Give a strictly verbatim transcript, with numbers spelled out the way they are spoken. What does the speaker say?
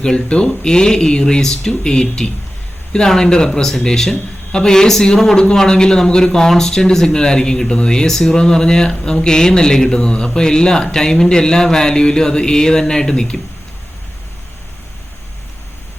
Equal to A e raise to A t. ഇതാണ് അതിന്റെ representation. അപ്പോൾ എ സീറോ കൊടുക്കുവാണെങ്കിൽ നമുക്കൊരു കോൺസ്റ്റന്റ് സിഗ്നൽ ആയിരിക്കും കിട്ടുന്നത്. എ സീറോ എന്ന് പറഞ്ഞാൽ നമുക്ക് എ എന്നല്ലേ കിട്ടുന്നത്? അപ്പോൾ എല്ലാ ടൈമിന്റെ എല്ലാ വാല്യൂവിലും അത് എ തന്നെ ആയിട്ട് നിൽക്കും.